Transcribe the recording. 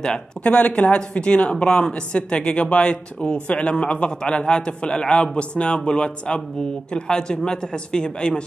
وكذلك الهاتف يجينا ب RAM 6 جيجا بايت، وفعلا مع الضغط على الهاتف والالعاب والسناب والواتساب وكل حاجة ما تحس فيه باي.